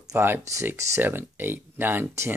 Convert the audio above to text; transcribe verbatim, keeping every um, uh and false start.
Five, six, seven, eight, nine, ten.